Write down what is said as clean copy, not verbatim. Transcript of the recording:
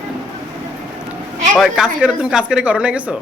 ওই কাজ করে, তুমি কাজ করে করো না গেছো?